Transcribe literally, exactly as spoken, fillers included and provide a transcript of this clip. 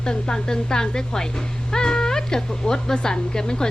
ตึงตังตึงตังแต่ข่อยป๊าดก็อดบ่สั่นเกิดมันข่อย